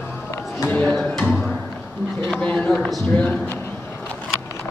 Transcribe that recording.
The Caravan Orchestra.